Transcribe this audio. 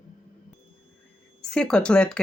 Всі котлетки.